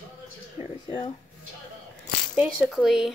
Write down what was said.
Here we go. Basically,